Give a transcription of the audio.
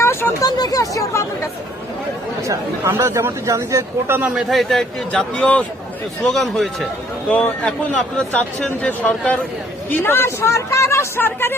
আমার সন্তান রেখে আসছি ওর বাপের কাছে। আচ্ছা, আমরা যেমনটি জানি যে কোটা না মেধা, এটা একটি জাতীয় স্লোগান হয়েছে। তো এখন আপনারা চাচ্ছেন যে সরকার কি না, সরকার আর সরকারি।